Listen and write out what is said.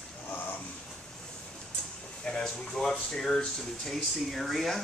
And as we go upstairs to the tasting area,